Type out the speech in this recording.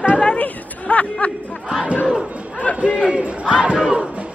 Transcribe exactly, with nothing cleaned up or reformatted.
Aquí, à nous, à nous.